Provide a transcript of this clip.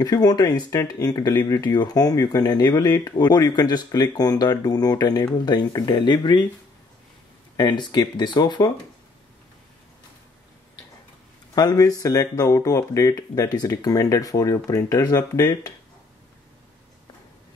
If you want an instant ink delivery to your home, you can enable it, or you can just click on the do not enable the ink delivery and skip this offer. Always select the auto update that is recommended for your printer's update.